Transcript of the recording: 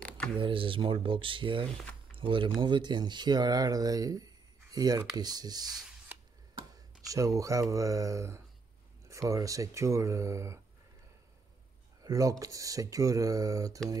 There is a small box here. We remove it, and here are the earpieces. So we have for secure, locked, secure to